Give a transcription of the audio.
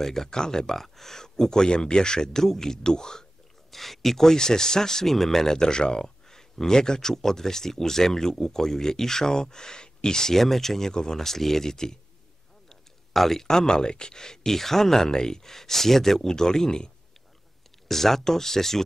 Kaleba, u kojem bješe drugi duh i koji se sasvim mene držao, njega ću odvesti u zemlju u koju je išao i sjeme će njegovo naslijediti. Ali Amalek i Hananej sjede u dolini. Zato se.